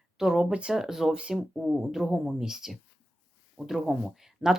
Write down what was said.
То робиться зовсім у другому місці. У другому. На